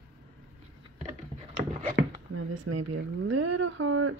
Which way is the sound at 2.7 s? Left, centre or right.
Right.